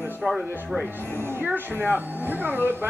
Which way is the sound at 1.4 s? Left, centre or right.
Right.